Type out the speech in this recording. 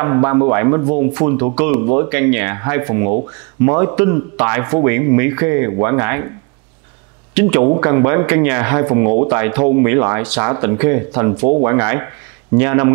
137 m² full thổ cư với căn nhà 2 phòng ngủ mới tinh tại phố biển Mỹ Khê, Quảng Ngãi. Chính chủ cần bán căn nhà 2 phòng ngủ tại thôn Mỹ Lại, xã Tịnh Khê, thành phố Quảng Ngãi. Nhà nằm